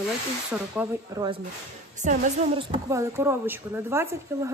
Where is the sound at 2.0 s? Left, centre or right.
Right.